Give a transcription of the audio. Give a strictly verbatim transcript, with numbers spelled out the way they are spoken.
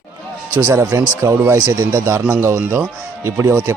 చూసారా friends, crowd voice అయితే ఎంత దారుణంగా ఉందో. ఇప్పుడు.